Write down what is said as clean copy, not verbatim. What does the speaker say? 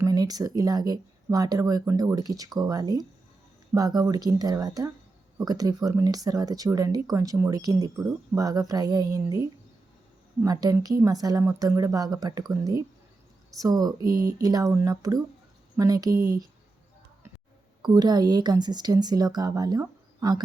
Minutes ఇలాగే water పోయకుండా ఉడికించుకోవాలి. బాగా ఉడికిన తర్వాత ఒక 3-4 మినిట్స్ తర్వాత చూడండి, కొంచెం ఉడికింది. ఇప్పుడు బాగా ఫ్రై అయ్యింది. మటన్కి మసాలా మొత్తం కూడా బాగా పట్టుకుంది. సో ఇలా ఉన్నప్పుడు మనకి కూర ఏ కన్సిస్టెన్సీలో కావాలో ఆ.